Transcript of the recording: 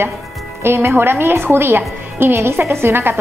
Y mi mejor amiga es judía y me dice que soy una católica.